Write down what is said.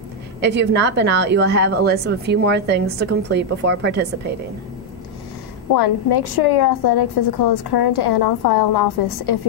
If you have not been out, you will have a list of a few more things to complete before participating. 1. Make sure your athletic physical is current and on file in office. If